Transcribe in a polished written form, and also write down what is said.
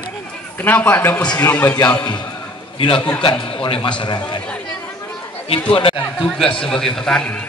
Kenapa ada Posdiromba Japi dilakukan oleh masyarakat? Itu adalah tugas sebagai petani.